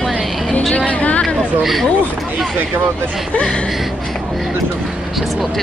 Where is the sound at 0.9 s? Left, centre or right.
Left.